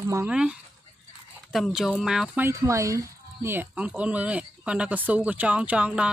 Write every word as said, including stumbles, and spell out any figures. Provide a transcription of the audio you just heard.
ហ្មងណាតែយកមកថ្មីថ្មីនេះបងប្អូនមើលនេះគាត់តែកស៊ូក៏ចងចងដល់។